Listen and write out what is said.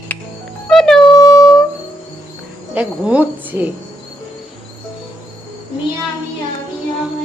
মনু এটা ঘুমোচ্ছে। মিয়া মিয়া মিয়া।